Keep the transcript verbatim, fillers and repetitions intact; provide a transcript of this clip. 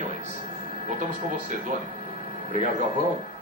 Voltamos com você, Doni. Obrigado, Galvão.